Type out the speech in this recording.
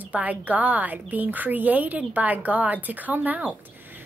By God, being created by God to come out.